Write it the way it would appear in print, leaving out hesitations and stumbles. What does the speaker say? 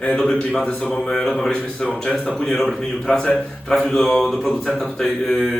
Dobry klimat ze sobą, rozmawialiśmy ze sobą często. Później Robert zmienił pracę, trafił do producenta tutaj.